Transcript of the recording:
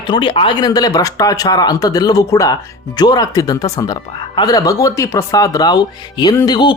ನೋಡಿ, ಆಗಿನಿಂದಲೇ ಭ್ರಷ್ಟಾಚಾರ ಅಂತದೆಲ್ಲವೂ ಕೂಡ ಜೋರಾಗ್ತಿದ್ದಂಥ ಸಂದರ್ಭ. ಆದರೆ ಭಗವತಿ ಪ್ರಸಾದ್ ರಾವ್ ಎಂದಿಗೂ